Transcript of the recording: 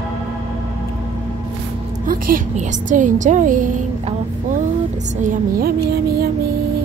Okay, we are still enjoying our food. It's so yummy, yummy, yummy, yummy.